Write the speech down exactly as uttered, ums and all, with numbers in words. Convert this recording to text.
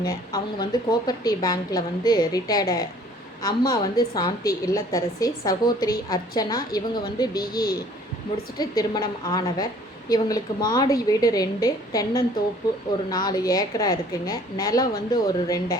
அவங்க வந்து கோஆப்பரேட்டிவ் பேங்க்கில் வந்து ரிட்டையர்டு. அம்மா வந்து சாந்தி இல்லத்தரசி. சகோதரி அர்ச்சனா, இவங்க வந்து பிஇ முடிச்சுட்டு திருமணம் ஆனவர். இவங்களுக்கு மாடி வீடு ரெண்டு, தென்னந்தோப்பு ஒரு நாலு ஏக்கரா இருக்குங்க. நிலம் வந்து ஒரு ரெண்டு.